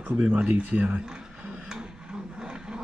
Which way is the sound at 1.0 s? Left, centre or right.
Centre.